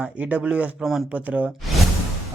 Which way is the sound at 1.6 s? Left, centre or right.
Centre.